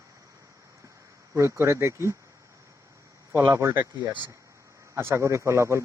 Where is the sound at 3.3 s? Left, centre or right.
Right.